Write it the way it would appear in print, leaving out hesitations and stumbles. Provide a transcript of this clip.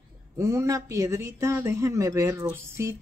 Una piedrita, déjenme ver, rosita.